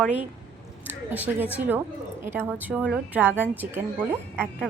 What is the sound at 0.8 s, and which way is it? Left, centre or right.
A woman's voice, centre.